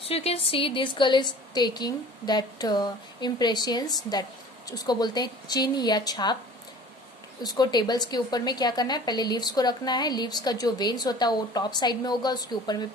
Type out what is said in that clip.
So you can see this girl is taking that impressions, that उसको बोलते हैं चिन्ह या छाप। उसको टेबल्स के ऊपर में क्या करना है, पहले लीव्स को रखना है। लीव्स का जो वेन्स होता है वो टॉप साइड में होगा, उसके ऊपर में।